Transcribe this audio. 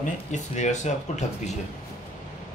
में इस लेयर से आपको ढक दीजिए।